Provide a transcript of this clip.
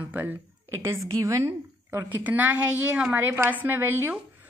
It is given. और कितना है ये हमारे पास में वैल्यू?